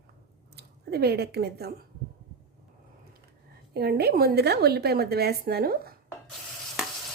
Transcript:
అది వేడెక్కనిద్దాం. ఇవ్వండి, ముందుగా ఉల్లిపాయ ముద్ద వేస్తున్నాను.